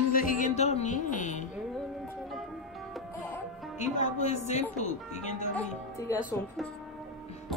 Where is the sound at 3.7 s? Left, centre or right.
Left.